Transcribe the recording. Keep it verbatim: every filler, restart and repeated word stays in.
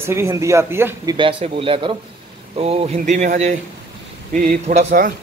वैसे भी हिंदी आती है भी, वैसे बोलिया करो। तो हिंदी में हजे भी थोड़ा सा।